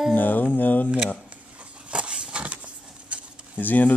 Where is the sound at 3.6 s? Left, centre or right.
Left.